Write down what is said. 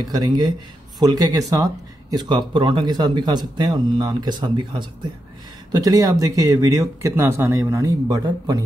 करेंगे फुलके के साथ। इसको आप परोठा के साथ भी खा सकते हैं और नान के साथ भी खा सकते हैं। तो चलिए आप देखिए ये वीडियो कितना आसान है ये बनानी बटर पनीर।